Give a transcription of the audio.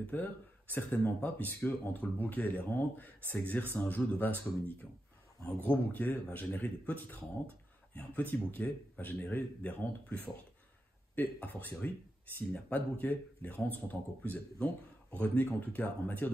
Certainement pas, puisque entre le bouquet et les rentes s'exerce un jeu de vases communicants. Un gros bouquet va générer des petites rentes et un petit bouquet va générer des rentes plus fortes. Et a fortiori, s'il n'y a pas de bouquet, les rentes seront encore plus élevées. Donc, retenez qu'en tout cas, en matière de